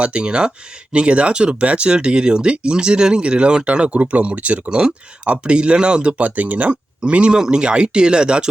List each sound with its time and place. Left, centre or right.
0.0 s speech: right
7.0 s speech: right